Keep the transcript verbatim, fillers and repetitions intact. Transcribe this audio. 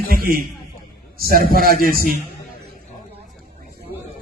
ఇంటికి సరఫరా చేసి.